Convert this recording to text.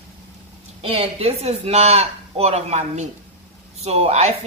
And this is not all of my meat. So I